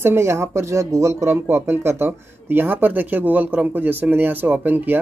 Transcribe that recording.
मैं यहाँ पर जो है गूगल क्रोम को ओपन करता हूँ तो यहाँ पर देखिए गूगल क्रोम को जैसे मैंने यहाँ से ओपन किया।